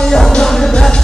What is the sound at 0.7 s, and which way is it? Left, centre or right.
Music, left.